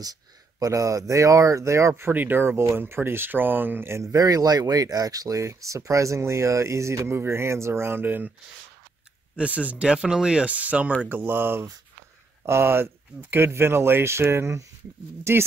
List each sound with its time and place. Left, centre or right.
0.0 s speech: right
2.1 s speech: right
4.0 s speech: right
9.4 s speech: right